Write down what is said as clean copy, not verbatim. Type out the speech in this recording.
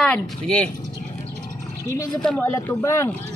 Sige. Dili sa ta mo alatubang.